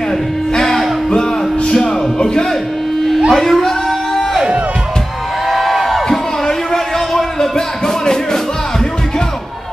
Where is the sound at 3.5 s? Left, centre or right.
Centre.